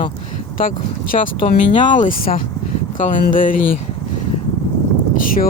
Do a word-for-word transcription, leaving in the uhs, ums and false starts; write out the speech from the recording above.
Так часто мінялися календарі, що.